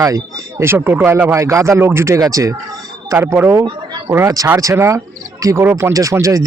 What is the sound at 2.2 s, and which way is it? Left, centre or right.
Speech, right.